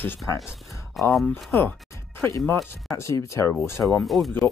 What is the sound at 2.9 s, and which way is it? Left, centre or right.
Speech, left.